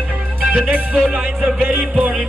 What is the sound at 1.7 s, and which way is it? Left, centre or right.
Music, right.